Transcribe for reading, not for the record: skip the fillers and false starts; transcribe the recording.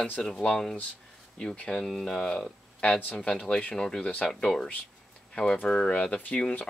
Sensitive lungs, you can add some ventilation or do this outdoors. However, the fumes